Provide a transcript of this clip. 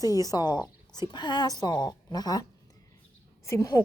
4 ศอก 15 ศอกนะคะ 16